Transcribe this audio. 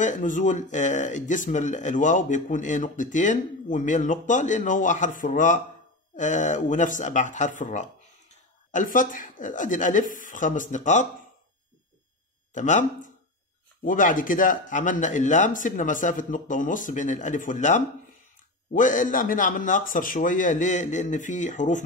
ونزول الجسم الواو بيكون إيه؟ نقطتين وميل نقطة، لأنه هو حرف الراء ونفس أبعاد حرف الراء. الفتح أدي الألف 5 نقاط، تمام. وبعد كده عملنا اللام، سيبنا مسافة نقطة ونص بين الألف واللام، واللام هنا عملنا أقصر شوية، ليه؟ لأن في حروف.